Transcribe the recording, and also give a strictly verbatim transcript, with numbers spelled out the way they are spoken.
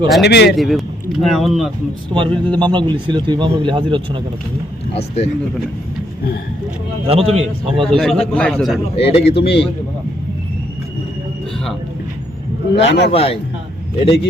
চাকরি দেবে। না, অন্য আর কোনো কিছু। তোমার বিরুদ্ধে যে মামলাগুলি ছিল, তুমি মামলাগুলি হাজির হচ্ছ না কেন তুমি? আস্তে। জানো তুমি মামলা হয়েছিল? এটা কি তুমি? হ্যাঁ। আনোয়ার ভাই, এটা কি?